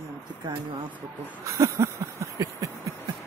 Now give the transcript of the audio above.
Τι κάνει ο άνθρωπος.